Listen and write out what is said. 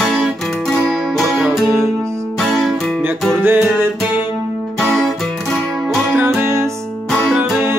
Otra vez me acordé de ti. Otra vez, otra vez.